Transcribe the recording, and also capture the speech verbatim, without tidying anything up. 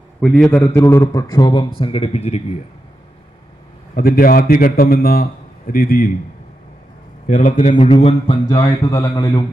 വലിയ തരത്തിലുള്ളൊരു പ്രക്ഷോഭം സംഘടിപ്പിച്ചിരിക്കുകയാണ്. അതിന്റെ ആദ്യഘട്ടം എന്ന രീതിയിൽ കേരളത്തിലെ മുഴുവൻ പഞ്ചായത്ത് തലങ്ങളിലും.